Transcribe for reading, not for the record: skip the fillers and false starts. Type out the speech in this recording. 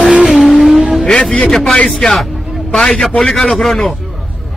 Έφυγε και πάει ίσια. Πάει για πολύ καλό χρόνο.